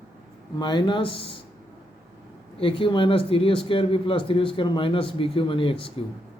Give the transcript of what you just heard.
Minus a cube minus three square b plus three square minus b cube মানে x cube.